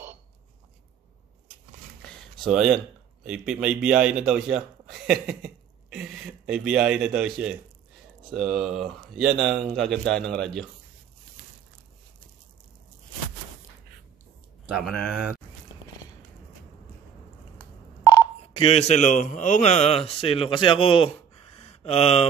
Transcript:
So, ayan. May biyahe na daw siya. May biyahe na daw siya eh. So, yan ang kagandahan ng radyo. Tama na. QSLO. Oo nga, SLO. Kasi ako,